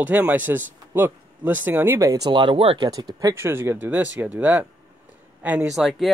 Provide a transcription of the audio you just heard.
Him, I says, look, listing on eBay, it's a lot of work. You gotta take the pictures, you gotta do this, you gotta do that. And he's like, yeah,